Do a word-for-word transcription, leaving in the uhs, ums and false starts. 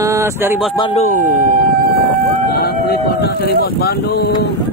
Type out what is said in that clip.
Dari Bos Bandung. Atlet dari Bos Bandung.